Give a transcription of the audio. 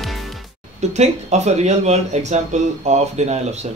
To think of a real-world example of denial of service.